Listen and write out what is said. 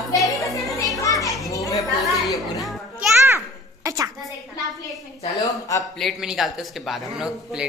मुंह में पोत लिए पूरा। क्या? अच्छा। चलो अब प्लेट में निकालते हैं, उसके बाद हम लोग प्लेट।